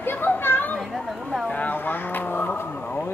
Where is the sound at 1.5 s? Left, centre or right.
Left.